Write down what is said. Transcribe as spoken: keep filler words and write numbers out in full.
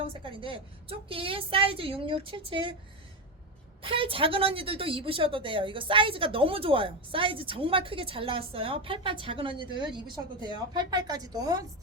색깔인데 조끼 사이즈 육육칠칠, 팔 작은 언니들도 입으셔도 돼요. 이거 사이즈가 너무 좋아요. 사이즈 정말 크게 잘 나왔어요. 팔팔 작은 언니들 입으셔도 돼요. 팔팔까지도.